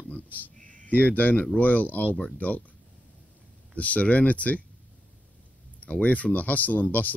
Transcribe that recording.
Here down at Royal Albert Dock, the serenity, away from the hustle and bustle.